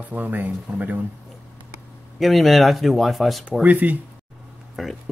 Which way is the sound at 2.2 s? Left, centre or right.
Centre.